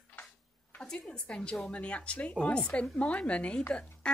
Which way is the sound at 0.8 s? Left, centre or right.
Centre.